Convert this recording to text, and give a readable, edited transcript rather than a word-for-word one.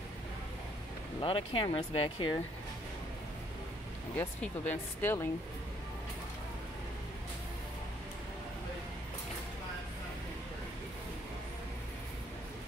A lot of cameras back here. I guess people been stealing.